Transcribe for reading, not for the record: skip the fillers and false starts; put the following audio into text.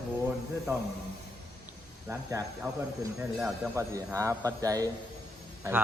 บูรณ์คือต้องหลังจากเอาเพิ่นขึ้นแท่นแล้วจังก็สิหาปัจจัยให้